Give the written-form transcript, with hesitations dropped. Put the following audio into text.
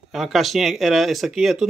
É uma caixinha, era essa aqui, é tudo.